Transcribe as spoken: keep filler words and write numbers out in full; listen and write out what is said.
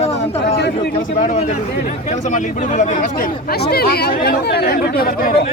ಕೆಲಸ ಬೇಡ ಅಂತ ಹೇಳಿ ಕೆಲಸ ಮಾಡ್ಲಿಕ್ಕೆ ಬಿಡುದಿಲ್ಲ ಅಂತ ಹೇಳಿ ಅಷ್ಟೇ. ಅಷ್ಟೇ. ಏನು?